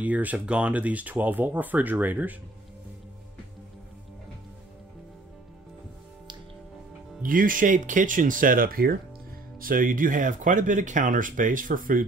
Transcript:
Years have gone to these 12-volt refrigerators. U-shaped kitchen setup here. So you do have quite a bit of counter space for food.